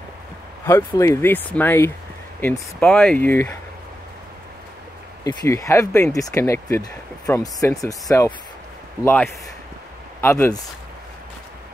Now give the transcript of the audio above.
Hopefully this may inspire you if you have been disconnected from sense of self, life, others.